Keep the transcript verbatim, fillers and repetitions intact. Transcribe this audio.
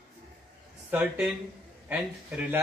Certain and reliable.